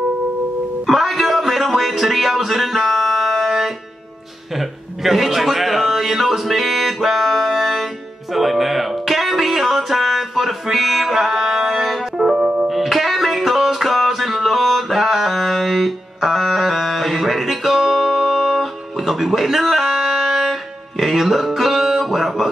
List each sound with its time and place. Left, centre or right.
0.8 s music: centre
4.6 s a sound: centre
8.3 s music: centre
12.2 s music: right
12.6 s music: centre